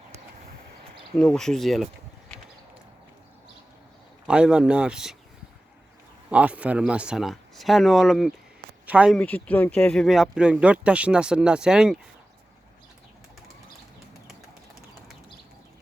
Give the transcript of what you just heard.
Şimdi kuş izleyelim. Hayvan ne yapsın? Aferin lan sana. Sen oğlum çayımı içittiriyorsun, keyfimi yaptırıyorsun. 4 yaşındasın da senin.